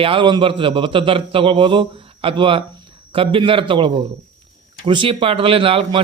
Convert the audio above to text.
ಯಾವ್ದು ಒಂದು ಬರ್ತದೆ, ಭತ್ತದ ತಗೊಳ್ಬೋದು ಅಥವಾ ಕಬ್ಬಿನ ದರ ತಗೊಳ್ಬೋದು. ಕೃಷಿ ಪಾಠದಲ್ಲಿ 4 ಮಾರ್ಕ್ಸ್.